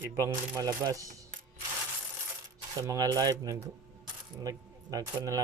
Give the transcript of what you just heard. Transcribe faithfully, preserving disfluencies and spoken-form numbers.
Ibang lumalabas sa mga live. Nag nag nagko na lang.